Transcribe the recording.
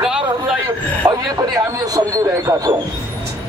अहिले पनि हामीले सम्झिरहेका छौँ।